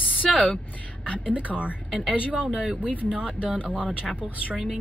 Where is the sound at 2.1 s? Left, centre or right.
Right.